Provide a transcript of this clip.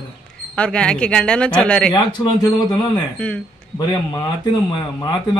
ಅವ್ರ ಆಕಿ ಗಂಡನೂ ಚಲೋ ರೀ. ಯಾಕೆ ಚಲೋ ಅಂತ ಹೇಳಿದ ಗೊತ್ತ ನಾನು? ಬರೀ ಮಾತಿನ.